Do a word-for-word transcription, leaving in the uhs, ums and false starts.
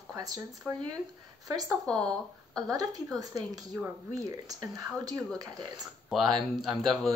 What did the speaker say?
Questions for you. First of all, a lot of people think you are weird, and how do you look at it? Well, I'm I'm definitely.